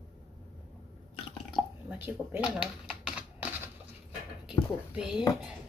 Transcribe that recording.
မၤခံကိးပ့ၤလီၤနီၤ, ခံကိးပ့ၤ.